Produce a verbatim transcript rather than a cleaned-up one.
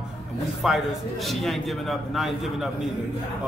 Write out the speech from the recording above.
And we fighters, she ain't giving up, and I ain't giving up neither. Uh,